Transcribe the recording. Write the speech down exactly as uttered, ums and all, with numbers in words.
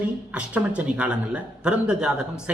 அஷ்டமச்சனி காலங்களில் பிறந்த ஜாதகம்.